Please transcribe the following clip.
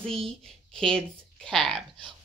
Kids Cab.